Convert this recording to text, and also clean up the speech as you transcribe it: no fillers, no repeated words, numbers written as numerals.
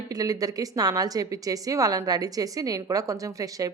పిల్లలిద్దరికీ స్నానాలు చేపిచ్చేసి వాళ్ళని రెడీ చేసి నేను కూడా కొంచెం ఫ్రెష్.